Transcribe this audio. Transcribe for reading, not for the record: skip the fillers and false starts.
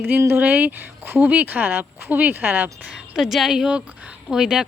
দিন ধরেই খুবই খারাপ, খুবই খারাপ। তো যাই হোক, ওই দেখ।